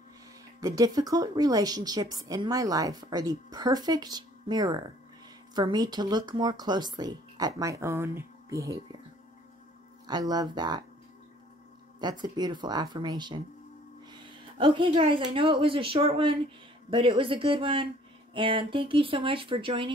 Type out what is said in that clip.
The difficult relationships in my life are the perfect mirror for me to look more closely at my own behavior. I love that. That's a beautiful affirmation. Okay, guys, I know it was a short one, but it was a good one. And thank you so much for joining.